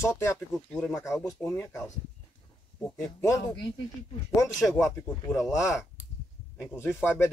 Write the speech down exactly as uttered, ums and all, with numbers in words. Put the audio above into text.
Só tem apicultura em Macaúbas por minha causa. Porque quando, quando chegou a apicultura lá, inclusive foi a B.